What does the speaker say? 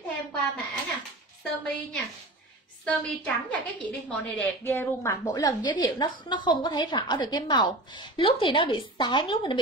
Thêm qua mã nè, sơ mi nha. Sơ mi trắng nha các chị đi, màu này đẹp ghê luôn mà mỗi lần giới thiệu nó không có thấy rõ được cái màu. Lúc thì nó bị sáng, lúc thì nó bị.